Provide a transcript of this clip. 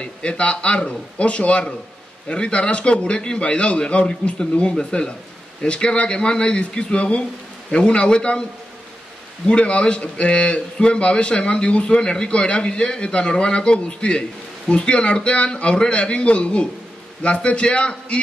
Eta harro, oso harro, herritar asko gurekin baitaude gaur ikusten dugun bezala. Eskerrak eman nahi dizkizuegu egun hauetan zuen babesa eman diguzuen herriko eragile eta norbanako guztiei. Guztion artean aurrera egingo dugu. Gaztetxea.